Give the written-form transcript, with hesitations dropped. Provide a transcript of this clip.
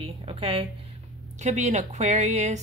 Okay? Could be an Aquarius.